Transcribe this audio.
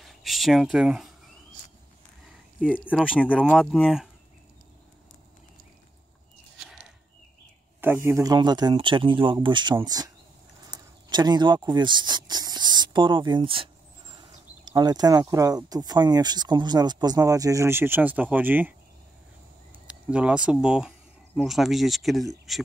Ściętym. Rośnie gromadnie. Tak wygląda ten czernidłak błyszczący. Czernidłaków jest sporo, więc... Ale ten akurat tu fajnie wszystko można rozpoznawać, jeżeli się często chodzi do lasu, bo można widzieć, kiedy się